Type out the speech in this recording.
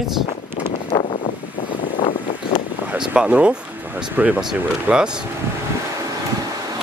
Trochę z pan roof, trochę z privacy with glass.